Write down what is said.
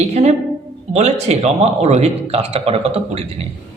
এখানে বলেছে রমা ও রোহিত কাজটা করে কত? 20 দিনে।